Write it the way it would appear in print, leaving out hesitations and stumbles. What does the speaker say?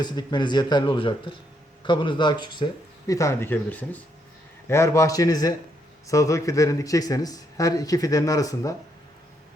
Dikmeniz yeterli olacaktır. Kabınız daha küçükse bir tane dikebilirsiniz. Eğer bahçenize salatalık fidelerini dikecekseniz her iki fidenin arasında